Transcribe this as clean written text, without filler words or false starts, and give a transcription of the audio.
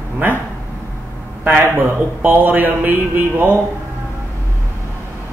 ណាតែបើ Oppo Realme Vivo។